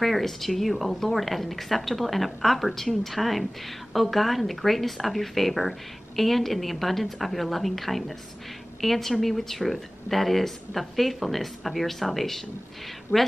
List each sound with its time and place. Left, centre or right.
0.0 s a woman's voice: centre
13.1 s a woman's voice: left